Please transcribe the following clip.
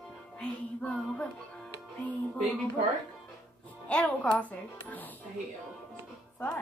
Rainbow Road, Rainbow Baby Park? Animal Crossing. I hate Animal Crossing. Fun.